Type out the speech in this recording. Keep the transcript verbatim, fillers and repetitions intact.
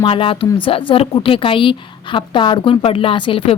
तुम्हाला तुमचा जर कुठे काही हप्ता अडकून पडला असेल.